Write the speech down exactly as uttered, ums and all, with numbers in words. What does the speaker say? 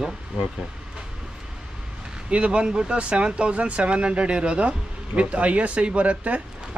Okay. ಇದು ಬಂದ್ಬಿಟ್ಟು seven thousand seven hundred ಇರೋದು, with I S I ಬರುತ್ತೆ.